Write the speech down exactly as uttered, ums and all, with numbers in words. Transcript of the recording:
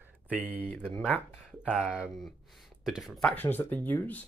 The, the map, um, the different factions that they use.